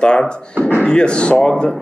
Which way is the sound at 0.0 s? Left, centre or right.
Centre.